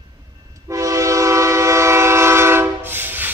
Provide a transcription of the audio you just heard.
(no speech)